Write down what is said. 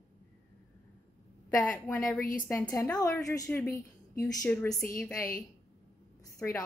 That whenever you spend $10, you should receive a $3